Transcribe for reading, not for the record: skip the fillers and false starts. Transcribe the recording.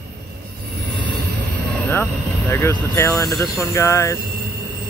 Well, there goes the tail end of this one, guys.